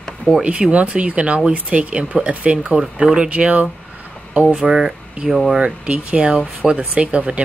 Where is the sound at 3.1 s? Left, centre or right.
Right.